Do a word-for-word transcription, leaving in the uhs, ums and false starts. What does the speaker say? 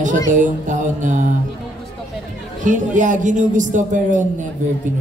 Siya daw yung tao na Ginugusto pero hindi. Hin- yeah, ginugusto pero never.